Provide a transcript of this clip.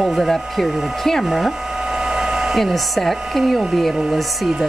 Hold it up here to the camera in a sec, and you'll be able to see the